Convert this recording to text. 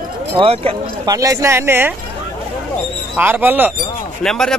Okay, పండ్లు వేసినా అన్నీ 6 పళ్ళు. నెంబర్.